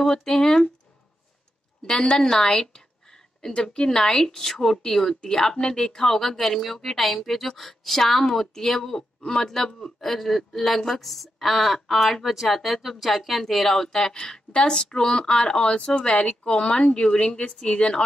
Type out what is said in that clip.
होते हैं। Then the night, जबकि नाइट छोटी होती है। आपने देखा होगा गर्मियों के टाइम पे जो शाम होती है वो मतलब लगभग 8 बज जाता है तब जाके अंधेरा होता है। Dust storm are also very common during this season. और